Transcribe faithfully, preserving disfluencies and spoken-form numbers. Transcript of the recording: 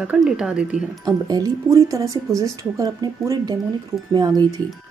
कर लिटा देती है। अब एली पूरी तरह से पोजेस्ड होकर अपने पूरे डेमोनिक रूप में आ गई थी।